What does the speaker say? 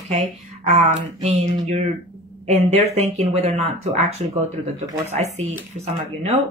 Okay, and they're thinking whether or not to actually go through the divorce. I see for some of you no.